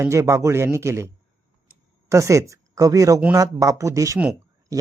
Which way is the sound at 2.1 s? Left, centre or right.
Right.